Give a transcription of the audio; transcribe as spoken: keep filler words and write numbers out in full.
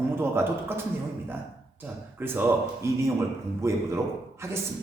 공모도와도 똑같은 내용입니다. 자, 그래서 이 내용을 공부해 보도록 하겠습니다.